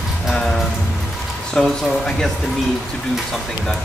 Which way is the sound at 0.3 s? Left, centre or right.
Centre.